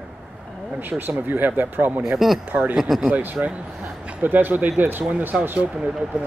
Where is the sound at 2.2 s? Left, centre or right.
Centre.